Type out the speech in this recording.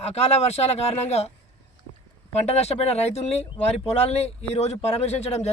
అకాల వర్షాల కారణంగా పంట నష్టపోయిన రైతుల్ని వారి పొలాల్ని ఈరోజు పరామర్శించడం.